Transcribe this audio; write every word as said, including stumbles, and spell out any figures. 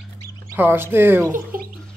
H D-ul.